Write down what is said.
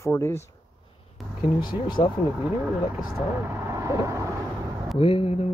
4 days. Can you see yourself in the video? You're like a star. With